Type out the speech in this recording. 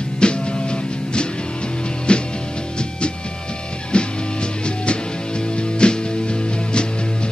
(no speech)